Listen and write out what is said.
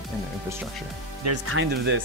in their infrastructure. There's kind of this